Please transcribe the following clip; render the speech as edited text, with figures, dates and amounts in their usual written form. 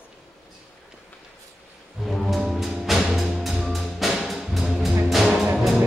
(no speech)